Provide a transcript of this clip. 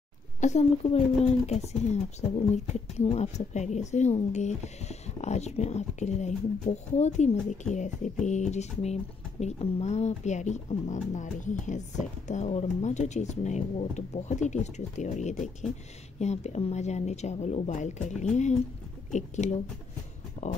अस्सलाम वालेकुम एवरीवन, कैसे हैं आप सब? उम्मीद करती हूँ आप सब खैरियत से होंगे। आज मैं आपके लिए लाई हूँ बहुत ही मज़े की रेसिपी जिसमें मेरी अम्मा, प्यारी अम्मा बना रही हैं ज़रदा। और अम्मा जो चीज़ बनाए वो तो बहुत ही टेस्टी होती है। और ये देखें, यहाँ पे अम्मा जान ने चावल उबाल कर लिए हैं 1 किलो। और।